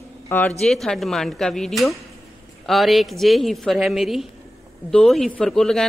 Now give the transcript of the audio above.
और ये था डिमांड का वीडियो। और एक जे हीफर है मेरी, दो हीफर को लगाना।